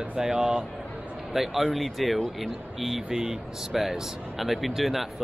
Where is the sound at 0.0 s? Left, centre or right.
Right.